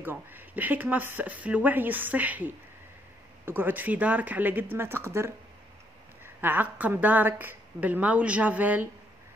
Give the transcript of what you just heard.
Gants. الحكمة في الوعي الصحي. اقعد في دارك على قد ما تقدر، عقم دارك بالماء والجافيل.